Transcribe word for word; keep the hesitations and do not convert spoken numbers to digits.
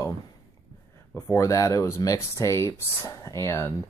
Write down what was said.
Before that, it was mixtapes and